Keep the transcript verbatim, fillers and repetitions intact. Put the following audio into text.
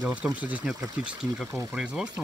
Дело в том, что здесь нет практически никакого производства.